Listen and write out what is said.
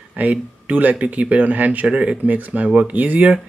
I do like to keep it on hand shutter, it makes my work easier.